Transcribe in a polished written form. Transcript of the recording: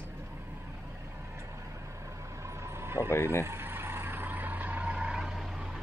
Kolejny.